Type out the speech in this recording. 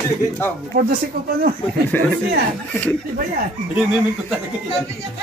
For the sake of ano. Yan. Iba yan. Ininumin ko talaga yan.